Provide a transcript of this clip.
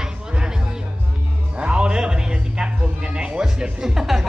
ເອົາເດີ ບັດນີ້ຈະຊິກັດຜົມກັນໄດ໋. ໂອ້ຍ ເສຍທີ.